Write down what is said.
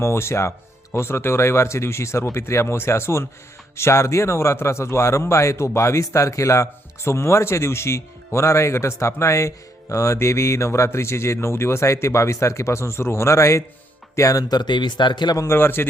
अमावस्या. हो श्रोते, रविवारच्या दिवशी सर्व पितरी अमावस्या असून शारदीय नवरात्राचा जो आरंभ आहे तो 22 तारखेला सोमवारच्या दिवशी होणार आहे. घटस्थापना आहे. देवी नवरात्रीचे जे 9 दिवस आहेत ते 22 तारखेपासून सुरू होणार आहेत. त्यानंतर 23 तारखेला मंगळवारच्या.